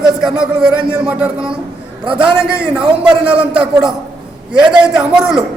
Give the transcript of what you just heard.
కర్ణాకుల వీరాంజనేయులు మాట్లాడుతున్నాను. ప్రధానంగా ఈ నవంబర్ నెలంతా కూడా ఏదైతే అమరులు